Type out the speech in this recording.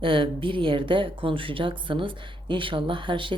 Bir yerde konuşacaksınız. İnşallah her şey